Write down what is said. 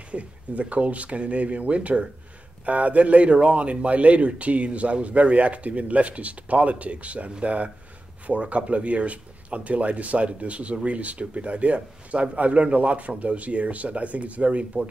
In the cold Scandinavian winter. Then later on, in my later teens, I was very active in leftist politics, and for a couple of years until I decided this was a really stupid idea. So I've learned a lot from those years, and I think it's very important.